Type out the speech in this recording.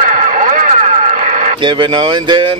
Every now and then.